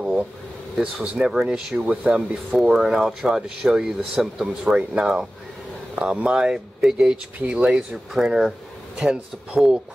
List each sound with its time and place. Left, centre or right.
0.0 s air conditioning: centre
0.7 s speech: centre